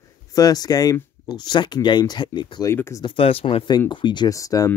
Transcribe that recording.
First game, well, second game technically, because the first one I think we just